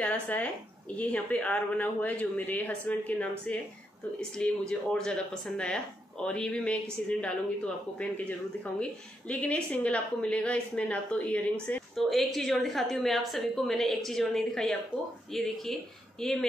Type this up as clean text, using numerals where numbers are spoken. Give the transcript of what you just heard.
प्यारा सा है। ये यहाँ पे आर बना हुआ है जो मेरे हस्बैंड के नाम से है, तो इसलिए मुझे और ज़्यादा पसंद आया। और ये भी मैं किसी दिन डालूंगी तो आपको पहन के ज़रूर दिखाऊंगी। लेकिन ये सिंगल आपको मिलेगा, इसमें ना तो इयररिंग्स है। तो एक चीज़ और दिखाती हूँ मैं आप सभी को, मैंने एक चीज़ और नहीं दिखाई आपको। ये देखिए, ये मैं।